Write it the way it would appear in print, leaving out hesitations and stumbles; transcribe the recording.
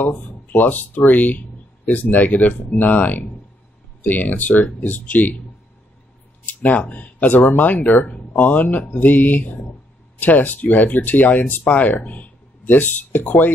Plus 3 is negative 9. The answer is G. Now, as a reminder, on the test you have your TI-Nspire. This equation.